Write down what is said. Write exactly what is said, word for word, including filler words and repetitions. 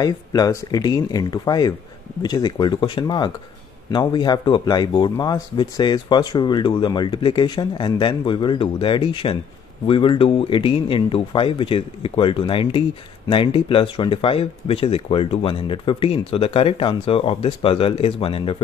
Plus eighteen into five, which is equal to question mark. Now we have to apply BODMAS, which says first we will do the multiplication and then we will do the addition. We will do eighteen into five, which is equal to ninety, ninety plus twenty-five, which is equal to one hundred fifteen. So the correct answer of this puzzle is one hundred fifteen.